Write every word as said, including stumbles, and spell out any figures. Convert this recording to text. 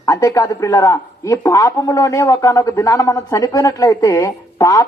అంతేకాదు ప్రియులారా, ఈ పాపములోనే ఒకనొక దినాన మనం చనిపోయినట్లయితే పాప.